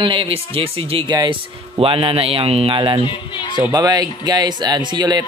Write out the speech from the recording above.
Name is JCG, guys. Wana na iyang ngalan. So bye bye guys and see you later.